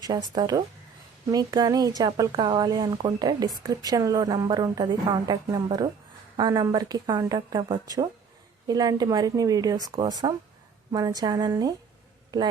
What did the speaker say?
చేస్తారు. మీకు కానీ ఈ చేపలు కావాలి అనుకుంటే డిస్క్రిప్షన్లో నెంబర్ ఉంటుంది, కాంటాక్ట్ నెంబరు. ఆ నెంబర్కి కాంటాక్ట్ అవ్వచ్చు. ఇలాంటి మరిన్ని వీడియోస్ కోసం మన ఛానల్ని.